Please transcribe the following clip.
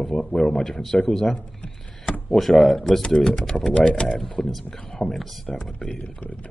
Of where all my different circles are. Or should I, let's do it a proper way and put in some comments. That would be a good